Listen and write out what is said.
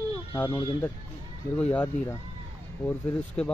नारनौल के अंदर, मेरे को याद नहीं रहा। और फिर उसके बाद।